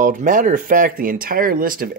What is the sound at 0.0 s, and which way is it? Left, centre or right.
Speech, right.